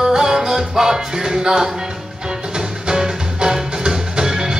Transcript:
Around the clock tonight.